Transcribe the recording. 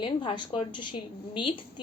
ভাস্কর্যবিদ।